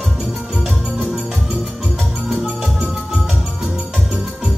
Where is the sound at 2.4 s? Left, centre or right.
Centre.